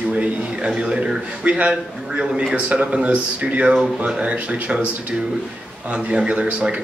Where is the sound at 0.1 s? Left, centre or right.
Centre.